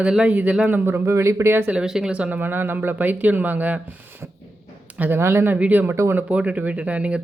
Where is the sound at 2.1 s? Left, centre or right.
Right.